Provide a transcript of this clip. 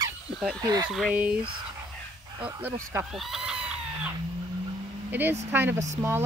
But he was raised. Oh, little scuffle. It is kind of a small